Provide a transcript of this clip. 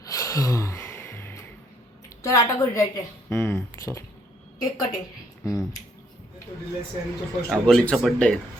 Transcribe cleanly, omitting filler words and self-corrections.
तर आता घरी जायचंय. चल. Cake cutting. अबोलीचा birthday.